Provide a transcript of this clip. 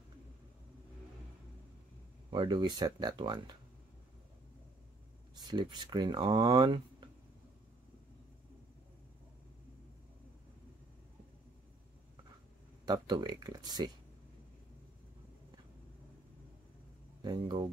Where do we set that one? Sleep screen on. Tap to wake. Let's see. Then go.